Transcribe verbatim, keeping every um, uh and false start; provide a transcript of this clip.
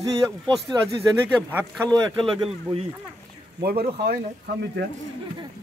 যি উপস্থিত আজি যেনেকৈ ভাত খালোঁ একেলগে বহি, মই বাৰু খোৱাই নাই, খাম এতিয়া।